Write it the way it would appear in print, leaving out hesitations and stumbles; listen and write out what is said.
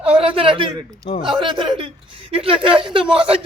అమరేందర్ రెడ్డి, అమరేందర్ రెడ్డి ఇట్లా చేసింది మోసం.